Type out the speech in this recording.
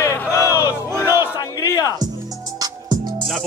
2, 1, sangría. La